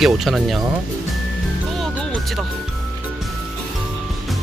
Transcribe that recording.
이게 5,000원요. 어, 너무 멋지다.